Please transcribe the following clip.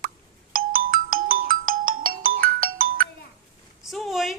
શું હોય?